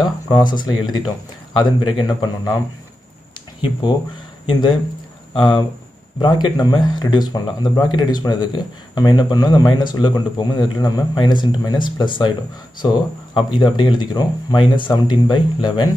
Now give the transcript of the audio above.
ப்ராசஸில் எழுதிட்டோம். அதன் பிறகு என்ன பண்ணோம்னா, இப்போது இந்த ப்ராக்கெட் நம்ம ரெடியூஸ் பண்ணலாம். அந்த ப்ராக்கெட் ரெடியூஸ் பண்ணதுக்கு நம்ம என்ன பண்ணோம், அந்த மைனஸ் உள்ளே கொண்டு போகும்போது இந்த இடத்துல நம்ம minus into minus plus ஆகிடும். ஸோ இதை அப்படியே எழுதிக்கிறோம், -17/11.